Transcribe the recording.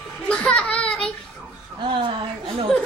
Bye! Ay, ano?